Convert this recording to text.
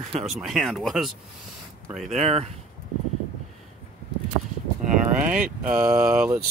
That was my hand was. Right there. All right, let's